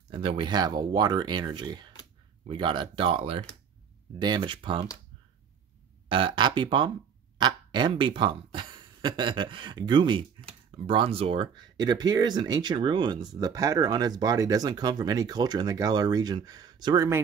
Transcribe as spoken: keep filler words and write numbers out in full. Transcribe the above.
And then we have a Water Energy. We got a Dottler, Damage Pump, uh, Appipom, A- Ambipom, Goomy, Bronzor. It appears in ancient ruins. The pattern on its body doesn't come from any culture in the Galar region, so it remains.